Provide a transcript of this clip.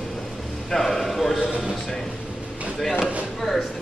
No, the chorus is the same. No, the verse.